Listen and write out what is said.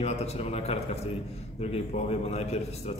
Ta czerwona kartka w tej drugiej połowie, bo najpierw strata.